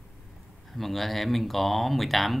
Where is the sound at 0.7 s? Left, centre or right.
Centre.